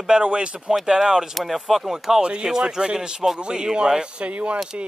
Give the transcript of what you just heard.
The better ways to point that out is when they're fucking with college kids for drinking and smoking weed, right? So you want to see?